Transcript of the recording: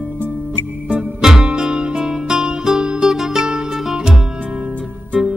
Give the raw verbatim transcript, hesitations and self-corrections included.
(no speech)